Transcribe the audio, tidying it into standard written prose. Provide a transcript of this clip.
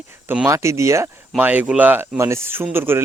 তো মাটি দিয়া মা এগুলা মানে সুন্দর করে।